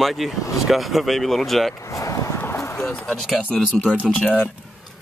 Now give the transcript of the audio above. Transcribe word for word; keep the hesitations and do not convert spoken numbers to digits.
Mikey just got a baby little jack. I just castigated some threadfin shad.